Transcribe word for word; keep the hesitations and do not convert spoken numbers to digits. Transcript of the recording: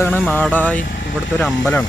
ഇതാണ് മാടായി, ഇവിടുത്തെ ഒരു അമ്പലമാണ്.